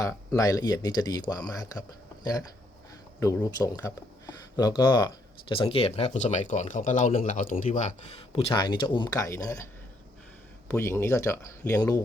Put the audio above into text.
รายละเอียดนี้จะดีกว่ามากครับนะ ดูรูปทรงครับ แล้วก็จะสังเกตนะคนสมัยก่อนเขาก็เล่าเรื่องราวตรงที่ว่าผู้ชายนี่จะอุ้มไก่นะฮะ ผู้หญิงนี่ก็จะเลี้ยงลูก